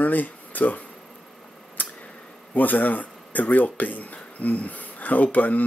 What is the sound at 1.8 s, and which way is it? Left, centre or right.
Tick, left.